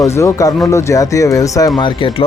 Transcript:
రోజు కర్నూలు జాతీయ వ్యవసాయ మార్కెట్లో.